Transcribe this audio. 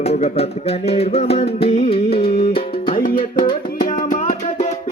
బ్రతక నేర్వమంది. అయ్యతోటి ఆ మాట చెప్పి.